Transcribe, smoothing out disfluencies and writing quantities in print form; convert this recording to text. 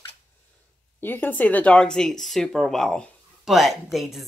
You can see the dogs eat super well, but they